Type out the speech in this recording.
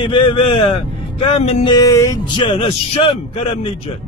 Baba, ka menni yeǧǧan, a ccem, kra menni yeǧǧan.